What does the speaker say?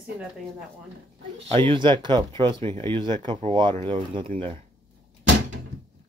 See nothing in that one. I used that cup. Trust me. I used that cup for water. There was nothing there.